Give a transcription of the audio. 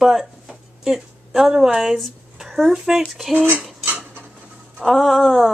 But it otherwise perfect cake. Oh.